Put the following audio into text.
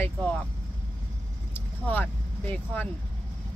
กรอบ ทอดเบคอน